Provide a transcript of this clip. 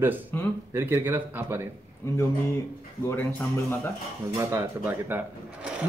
Pedes. Jadi kira-kira apa nih? Indomie goreng sambal matah. Sambal matah, coba kita.